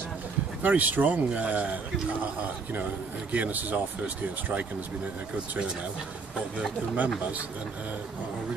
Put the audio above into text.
Very strong, you know, again, this is our first day of strike and there's been a good turnout, but the members are really